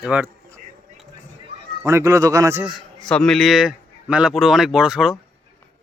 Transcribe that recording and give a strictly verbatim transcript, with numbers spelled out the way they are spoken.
এবার অনেকগুলো দোকান আছে, সব মিলিয়ে মেলা পুরো অনেক বড় সড়ো।